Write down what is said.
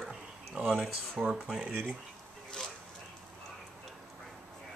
Onyx 4.80.